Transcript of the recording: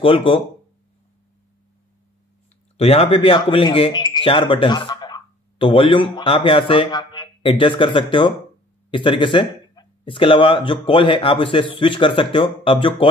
Call को। तो यहाँ पे भी आपको मिलेंगे 4 बटन्स। तो वॉल्यूम आप यहाँ से एडजस्ट कर सकते हो इस तरीके से। इसके अलावा जो कॉल है आप इसे स्विच कर सकते हो। अब जो कॉल